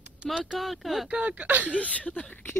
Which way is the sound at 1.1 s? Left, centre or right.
Right.